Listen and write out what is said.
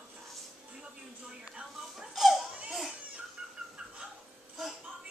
We hope you enjoy your Elmo birthday.